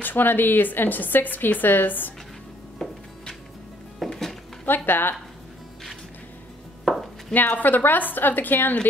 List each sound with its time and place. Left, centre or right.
0.0 s a woman's voice: left
2.8 s music: centre
4.1 s music: centre
4.6 s speech: left
6.8 s chopping: centre
7.3 s a woman's voice: left